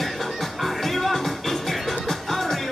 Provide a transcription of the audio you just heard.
Arriba, izquierda, arriba.